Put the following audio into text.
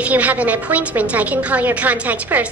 If you have an appointment, I can call your contact person.